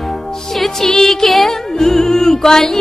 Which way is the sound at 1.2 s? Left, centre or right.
Centre.